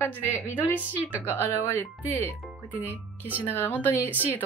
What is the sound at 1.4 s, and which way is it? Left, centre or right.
Speech, left.